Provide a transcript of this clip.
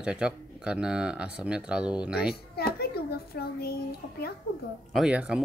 Cocok karena asamnya terlalu naik. Aku juga vlogging kopi aku dong. Oh iya, kamu.